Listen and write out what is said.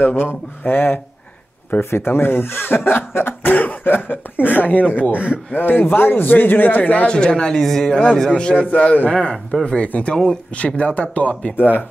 Tá bom? É, perfeitamente. Por que você tá rindo, pô? Não, tem vários vídeos na internet de análise, analisando o shape. É, perfeito. Então o shape dela tá top. Tá.